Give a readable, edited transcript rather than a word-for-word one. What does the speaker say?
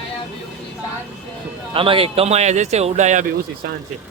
આમાં કઈ કમાયા જશે, ઉડાયા બી ઉસી શાન છે.